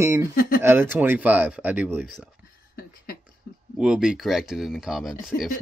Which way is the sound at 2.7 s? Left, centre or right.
Left.